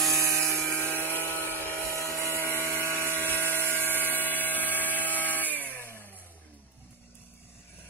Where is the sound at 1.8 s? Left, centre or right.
Right.